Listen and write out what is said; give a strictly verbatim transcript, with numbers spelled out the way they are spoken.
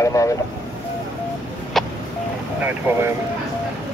nine twelve A M.